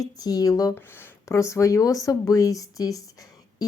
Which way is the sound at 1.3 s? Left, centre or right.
Left.